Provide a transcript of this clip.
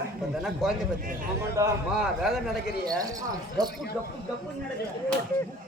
இப்பதானே குழந்தை பத்தி. ஆமாண்டா. அம்மா வேலை நடக்கிறிய, கப்பு கப்பு கப்புன்னு நடக்கிற.